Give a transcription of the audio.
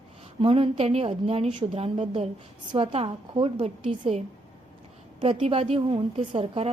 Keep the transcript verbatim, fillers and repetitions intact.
म्हणून त्यांनी अज्ञानी शूद्रांबद्दल स्वतः खोटभट्टीचे प्रतिवादी होऊन ते सरकारात.